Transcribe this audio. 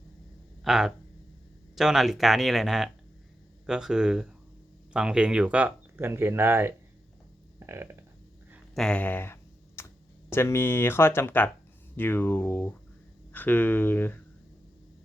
เจ้านาฬิกานี่เลยนะฮะ ก็คือฟังเพลงอยู่ก็เลื่อนเพลงได้ แต่จะมีข้อจำกัดอยู่คือ